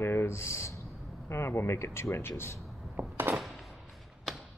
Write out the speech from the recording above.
Is, we'll make it 2 inches.